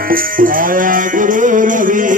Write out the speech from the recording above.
आया गुरु रवि।